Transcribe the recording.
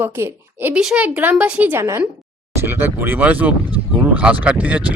যুবকের। এ বিষয়ে এক গ্রামবাসী জানান, ছেলেটা গরিব মানুষ, ও গরুর ঘাস কাটতে যাচ্ছিল।